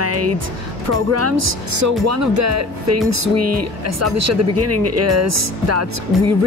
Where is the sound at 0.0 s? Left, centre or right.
Right.